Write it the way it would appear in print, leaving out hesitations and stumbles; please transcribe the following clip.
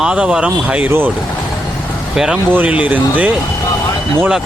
Madhavaram ஹைரோடு பெரம்பூரிலிருந்து.